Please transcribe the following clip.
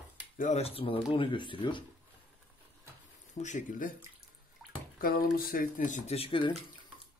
Ve araştırmalar da onu gösteriyor. Bu şekilde kanalımızı seyrettiğiniz için teşekkür ederim.